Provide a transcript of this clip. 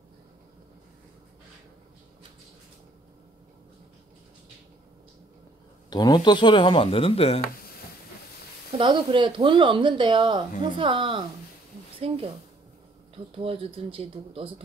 돈 없다 소리 하면 안 되는데. 나도 그래. 돈은 없는데요. 항상 생겨. 도와주든지 누구 어디서.